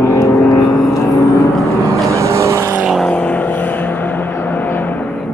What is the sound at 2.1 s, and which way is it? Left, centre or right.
Vehicle, right.